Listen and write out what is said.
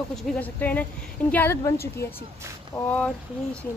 कुछ भी कर सकते हो, इन्हें इनकी आदत बन चुकी है ऐसी। और यही सीन।